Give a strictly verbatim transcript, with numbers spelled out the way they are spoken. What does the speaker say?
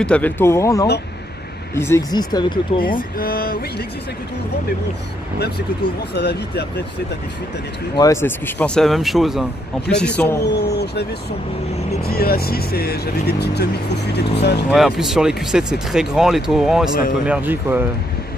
T'avais le toit ouvrant, non? Non. Ils existent avec le toit ouvrant? Ils- euh, oui, il existe avec le toit ouvrant, mais bon, même c'est que le toit ouvrant, ça va vite et après, tu sais, t'as des fuites, t'as des trucs. Ouais, c'est ce que je pensais la même chose, hein. En plus, ils sont. Sur mon... Je l'avais sur mon Audi A six et j'avais des petites micro-fuites et tout ça. Ouais, en plus sur les Q sept, c'est très grand les toits ouvrants et c'est un peu Ouais, ouais. merdique, quoi.